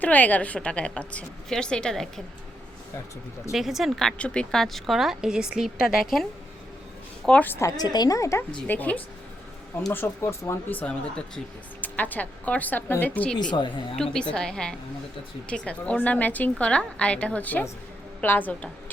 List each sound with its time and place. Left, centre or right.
0.0 s a woman's voice: left
3.5 s a woman's voice: centre
7.2 s a woman's voice: centre
7.8 s a woman's voice: left
8.2 s speech: left
8.6 s speech: left
9.9 s speech: left
10.7 s speech: left
13.5 s a woman's voice: left
13.9 s a woman's voice: centre